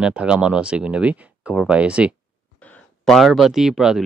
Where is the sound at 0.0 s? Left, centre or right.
Right.